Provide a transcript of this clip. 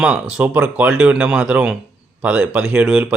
Super quality ఉంటే మాత్రం 17,000.